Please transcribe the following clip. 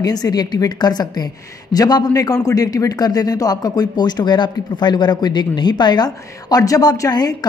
Again से reactivate कर सकते हैं। जब आप अपने अकाउंट को डीएक्टिवेट कर देते हैं तो आपका कोई पोस्ट वगैरह, आपकी प्रोफाइल वगैरह कोई देख नहीं पाएगा। और जब आप चाहें।